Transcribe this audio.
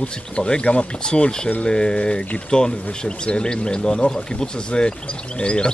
הקיבוץ התפרק, גם הפיצול של גיבטון ושל צאלים לא נוח. הקיבוץ הזה.